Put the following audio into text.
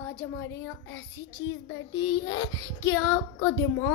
आज हमारे यहाँ ऐसी चीज़ बैठी है कि आपका दिमाग।